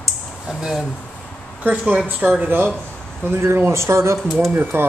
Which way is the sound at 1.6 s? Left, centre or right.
Right.